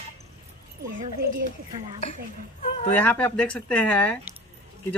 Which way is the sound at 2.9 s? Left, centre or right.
Centre.